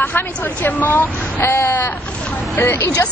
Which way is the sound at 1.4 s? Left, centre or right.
Left.